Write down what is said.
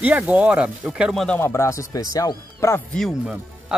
E agora eu quero mandar um abraço especial para Vilma. A